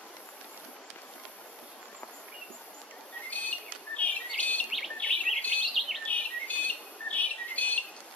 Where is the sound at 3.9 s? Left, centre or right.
Left.